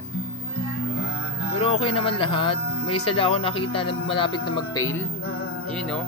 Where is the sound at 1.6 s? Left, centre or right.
Centre.